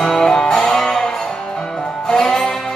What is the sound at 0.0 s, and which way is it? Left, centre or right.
Music, centre.